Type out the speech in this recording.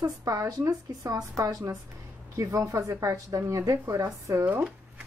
Essas páginas, que são as páginas que vão fazer parte da minha decoração.